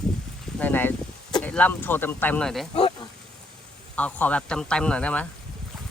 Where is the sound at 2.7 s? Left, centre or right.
Left.